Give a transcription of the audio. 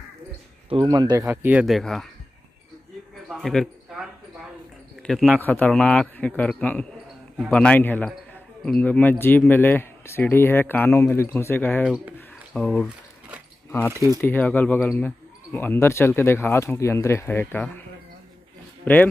तो मन देखा कि ये देखा एकर कितना खतरनाक एकर बनाइन हेला। मैं जीभ में ले सीढ़ी है, कानों में ले घुसे का है और हाथी उथी है अगल बगल में। वो अंदर चल के दिखात हूँ कि अंदर है का। प्रेम।